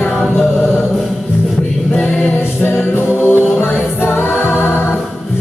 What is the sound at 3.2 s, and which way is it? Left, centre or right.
Music, left.